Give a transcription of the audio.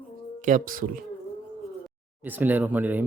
Capsule. বিসমিল্লাহির রহমানির রহিম।